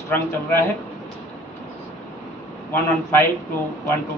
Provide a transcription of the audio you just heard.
Strong चल रहा है। 115 to 12।